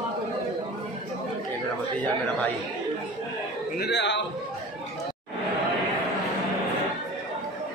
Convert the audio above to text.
ये मेरा भतीजा, मेरा भाई।